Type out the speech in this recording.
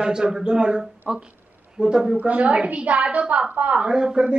चल दोनों आ जाओ। Okay. Both of you come. Shirt भिगा दो पापा। अरे आप कर।